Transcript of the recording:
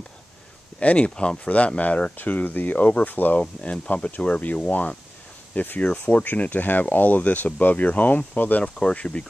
any pump for that matter, to the overflow and pump it to wherever you want. If you're fortunate to have all of this above your home, well then of course you'd be